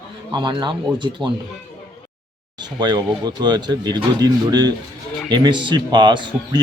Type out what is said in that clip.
আমার নাম অরিজিৎ মণ্ডল। সবাই অবগত আছে, দীর্ঘদিন ধরে এমএসসি পাস সুপ্রিয়া।